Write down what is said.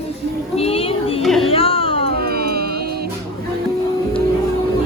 김지영.